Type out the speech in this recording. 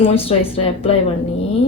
மாய்ஸ்சரைசரை apply பண்ணி.